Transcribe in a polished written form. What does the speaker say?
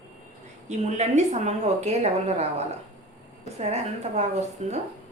ఈ ముళ్ళన్నీ సమంగా ఒకే లెవెల్లో రావాలి. చూసారా ఎంత బాగా వస్తుందో.